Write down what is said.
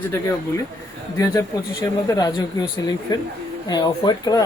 যেটাকে বলি 2025-এর মধ্যে রাজকীয় ceiling fan, off white colour.